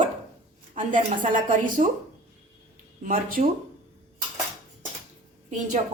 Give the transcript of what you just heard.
અંદર મસાલા કરીશું. મરચું, પિંચ ઓફ.